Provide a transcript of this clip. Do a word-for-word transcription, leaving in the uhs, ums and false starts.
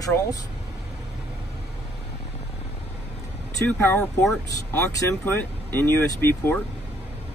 Controls. Two power ports, aux input and U S B port.